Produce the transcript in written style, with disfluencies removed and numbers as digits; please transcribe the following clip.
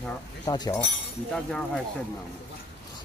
大桥，比大桥还深呢。